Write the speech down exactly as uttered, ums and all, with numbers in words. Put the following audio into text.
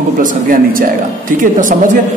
को प्लस करके यहाँ नीचे आएगा, ठीक है, इतना समझ गए।